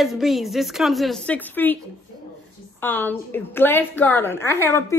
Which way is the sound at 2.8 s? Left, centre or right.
Centre.